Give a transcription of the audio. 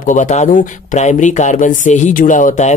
आपको बता दूं प्राइमरी कार्बन से ही जुड़ा होता है।